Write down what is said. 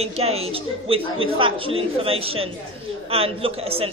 Engage with factual information and look at a sense.